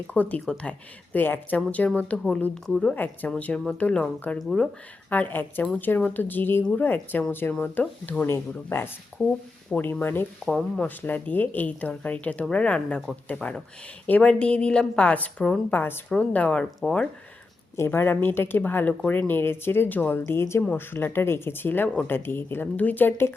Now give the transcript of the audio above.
ক্ষতি কোথায়? তো 1 চামচের মতো হলুদ গুঁড়ো, 1 চামচের মতো লঙ্কার গুঁড়ো আর 1 চামচের মতো জিরে গুঁড়ো, 1 চামচের মতো ধনে গুঁড়ো। ব্যাস, খুব পরিমাণে কম মশলা দিয়ে এই তরকারিটা তোমরা রান্না করতে পারো। এবার দিয়ে দিলাম পাঁচফোড়ন। পাঁচফোড়ন দেওয়ার পর এবার আমি এটাকে ভালো করে নেড়ে চেড়ে জল দিয়ে যে মশলাটা রেখেছিলাম ওটা দিয়ে দিলাম। 2-4টে।